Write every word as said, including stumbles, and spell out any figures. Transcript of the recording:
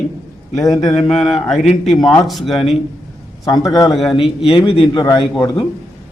లేదంటే ఏమైనా identity marks కానీ, సంతకాలు కానీ ఏమీ దీంట్లో రాయకూడదు.